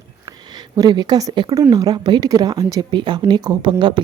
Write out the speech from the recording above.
ఒరే వికాస్, ఎక్కడున్నావురా, బయటికి రా అని చెప్పి అవని కోపంగా.